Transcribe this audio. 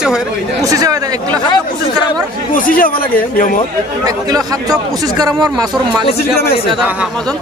25 হয়, 1 কিলো 725 গ্ৰামৰ। 25 হ'ব লাগে নিয়মত। 1 কিলো 725 গ্ৰামৰ মাছৰ মালিক 25 গ্ৰামে আছে। দাদা মামাজন।